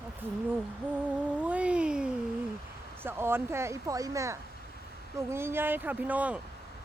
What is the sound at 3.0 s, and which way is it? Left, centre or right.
Speech, centre.